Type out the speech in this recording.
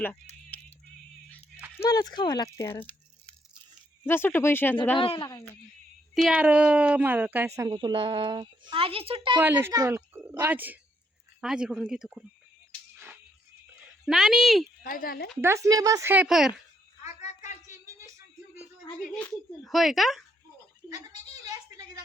मलाच खावा लागते अरे. जा सुट पैशांचा 10 रुपये. ती अरे मला काय सांगू तुला. आजी सुट्टा. कोलेस्ट्रॉल. आजीकडून घेतो कोण नानी. काय झालं? 10 में बस है फिर. आधी घ्यायची चल. होय का?